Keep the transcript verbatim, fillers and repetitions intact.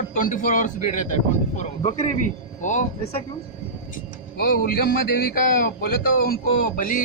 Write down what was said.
Twenty four hours भीड़ रहता है, twenty four hours. बकरे भी? वो ऐसा क्यों? वो हुलगम्मा देवी का बोले तो उनको बलि।